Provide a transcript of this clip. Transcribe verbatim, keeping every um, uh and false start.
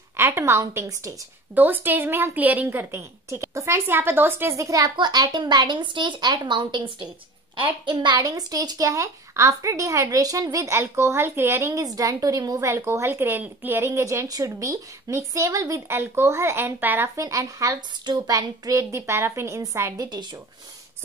At mounting stage. दो stage में हम क्लियरिंग करते हैं, ठीक है। तो फ्रेंड्स यहाँ पे दो स्टेज दिख रहे हैं आपको, at embedding stage, at mounting stage. At embedding stage क्या है? After dehydration with alcohol clearing is done to remove alcohol. Clearing agent should be mixable with alcohol and paraffin and helps to penetrate the paraffin inside the tissue.